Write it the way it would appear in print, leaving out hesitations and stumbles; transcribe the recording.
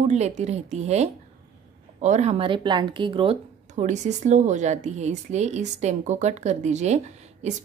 लेती रहती है और हमारे प्लांट की ग्रोथ थोड़ी सी स्लो हो जाती है, इसलिए इस स्टेम को कट कर दीजिए। इस।